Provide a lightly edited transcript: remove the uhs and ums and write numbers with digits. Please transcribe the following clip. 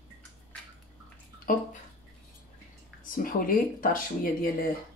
Hop، سمحوا لي طار شوية ديال.